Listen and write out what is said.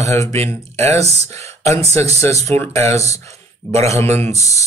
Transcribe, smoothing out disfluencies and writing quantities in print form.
have been as unsuccessful as Brahmins.